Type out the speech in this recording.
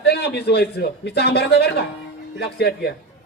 ना भिजवायचं. मी चांभाराचा बरं का, लक्षात घ्या.